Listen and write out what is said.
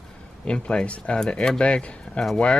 in place. The airbag wire.